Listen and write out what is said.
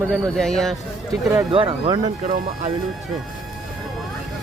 મજાનું જે અહીંયા ચિત્ર દ્વારા વર્ણન કરવામાં આવેલું છે.